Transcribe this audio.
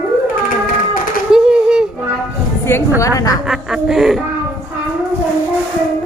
เสียงหัวนั่นน่ะ